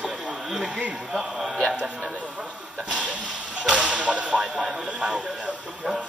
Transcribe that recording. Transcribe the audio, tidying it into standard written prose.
In the gi, would that work? Yeah, definitely. Definitely. I'm sure it's a modified like lapel, yeah. Yeah.